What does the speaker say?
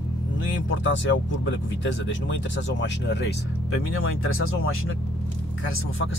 Nu e important să iau curbele cu viteză, deci nu mă interesează o mașină race. Pe mine mă interesează o mașină care să mă facă.